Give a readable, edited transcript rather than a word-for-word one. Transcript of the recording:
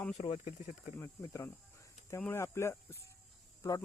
काम सुरुवात केली शेतकरी मित्रांनो. त्यामुळे आपल्या प्लॉट.